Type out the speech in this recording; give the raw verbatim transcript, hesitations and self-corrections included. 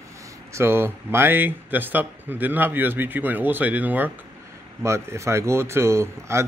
So my desktop didn't have U S B three point oh, so it didn't work. But if I go to add